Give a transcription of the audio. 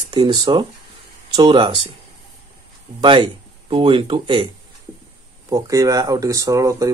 384 by 2 into A ପକେଇବା। ଆଉ ଟିକେ ସରଳ କରିବା।